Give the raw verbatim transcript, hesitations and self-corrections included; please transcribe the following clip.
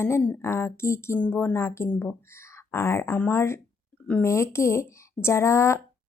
জানেন, কী কিনবো না কিনবো। আর আমার মেয়েকে যারা।